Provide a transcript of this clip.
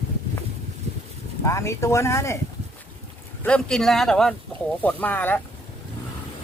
ปลามีตัวนะฮะเนี่ย เริ่มกินแล้วนะแต่ว่าโอ้โหฝนมาแล้ว